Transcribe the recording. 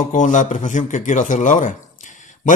Con la perfección que quiero hacerlo ahora. Bueno.